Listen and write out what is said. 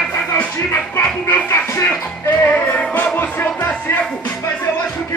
Essas algemas, babo meu tá seco. Ei, babo seu tá seco, mas eu acho que